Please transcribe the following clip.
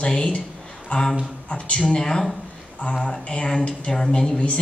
Delayed up to now, and there are many reasons.